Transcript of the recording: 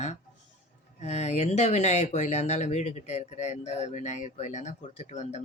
எந்த விநாயகர் கோயிலாக இருந்தாலும், வீடுக்கிட்ட இருக்கிற எந்த விநாயகர் கோயிலாக இருந்தாலும் கொடுத்துட்டு வந்தோம்.